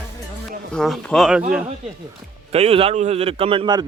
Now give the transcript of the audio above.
હા, ફળ છે. કયું ઝાડું છે જરીક કમેન્ટ માર.